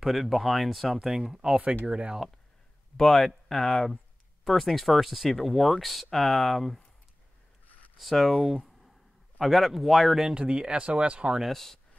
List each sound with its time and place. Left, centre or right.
0.0 s speech: centre
3.0 s speech: centre
8.0 s speech: centre
8.5 s a sound: centre
9.4 s speech: centre
10.3 s speech: centre
11.3 s speech: centre